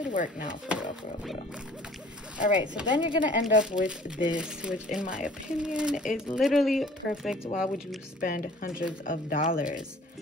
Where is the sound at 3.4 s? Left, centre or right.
Centre.